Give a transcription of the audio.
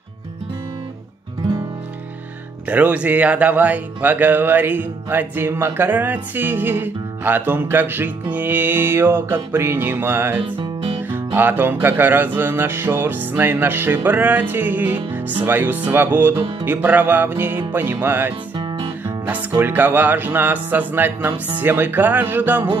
Друзья, давай поговорим о демократии, о том, как жить не ее, как принимать, о том, как разношерстной нашей братьи свою свободу и права в ней понимать. Насколько важно осознать нам всем и каждому,